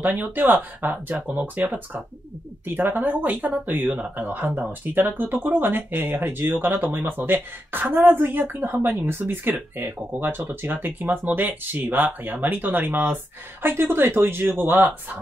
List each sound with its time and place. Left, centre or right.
0.0 s speech: right